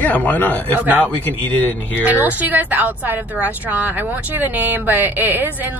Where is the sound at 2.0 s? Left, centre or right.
Right.